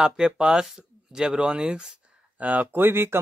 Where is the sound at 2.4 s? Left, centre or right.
Right.